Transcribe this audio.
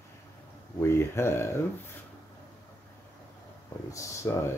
We have, I would say,